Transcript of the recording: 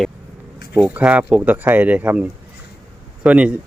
ปลูกข่าปลูกตะไคร้ได้ครับนี่ ส่วนนี้